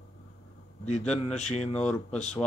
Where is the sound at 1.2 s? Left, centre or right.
Left.